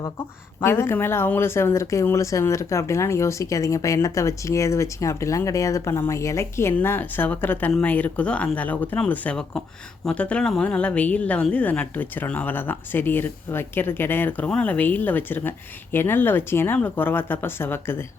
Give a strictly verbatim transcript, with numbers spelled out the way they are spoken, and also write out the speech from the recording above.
இதுக்கு மேலே அவங்களும் செவந்திருக்கு இவங்களும் செவந்திருக்கு அப்படிலாம் யோசிக்காதீங்க. இப்போ என்னத்தை வச்சிங்க எது வச்சிங்க அப்படிலாம் கிடையாது. இப்போ நம்ம இலைக்கு என்ன செவக்கிற தன்மை இருக்குதோ அந்த அளவுக்கு தான் நம்மளுக்கு செவக்கும். மொத்தத்தில் நம்ம வந்து நல்லா வெயிலில் வந்து இதை நட்டு வச்சிடணும், அவ்வளோதான். செடி இருக்கு வைக்கிறதுக்கு இடம் இருக்கிறவங்க நல்லா வெயிலில் வச்சுருங்க. எண்ணெயில் வச்சிங்கன்னா நம்மளுக்கு குறவாத்தப்பா செவக்குது.